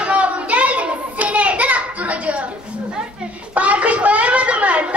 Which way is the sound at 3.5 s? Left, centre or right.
Right.